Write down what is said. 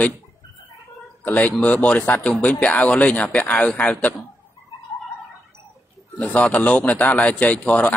កលេចមើលបរិស័ទជុំវិញពាក់អាវអស់លេងពាក់អាវហែលទឹកនៅសល់តលោកនៅតាឡែចែកធម៌រក។